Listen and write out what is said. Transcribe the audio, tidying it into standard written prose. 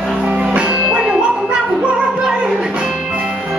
When you walk around the world, babe.